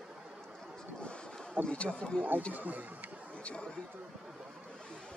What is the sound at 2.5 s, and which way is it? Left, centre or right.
Speech, right.